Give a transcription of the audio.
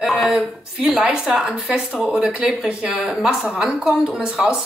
viel leichter an festere oder klebrige Masse rankommt, um es raus.